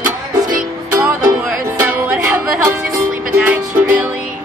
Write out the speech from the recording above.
Speak before the words, so whatever helps you sleep at night, really.